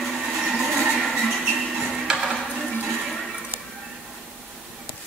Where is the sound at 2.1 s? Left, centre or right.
Centre.